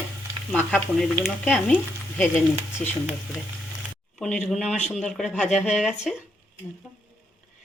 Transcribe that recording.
মাখা পনিরগুলোকে আমি ভেজে নিচ্ছি সুন্দর করে। পনিরগুলো আমার সুন্দর করে ভাজা হয়ে গেছে, দেখো।